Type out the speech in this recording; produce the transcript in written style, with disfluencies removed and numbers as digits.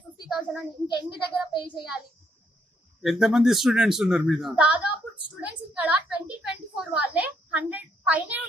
50,000 అని ఇంకెన్ని దగ్గర పే చేయాలి? ఎంతమంది స్టూడెంట్స్ ఉన్నారు మీద? దాదాపు స్టూడెంట్స్ ఇక్కడ 2024 వాళ్ళే 100 పైనే.